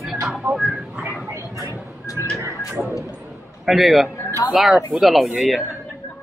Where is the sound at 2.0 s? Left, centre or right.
Left.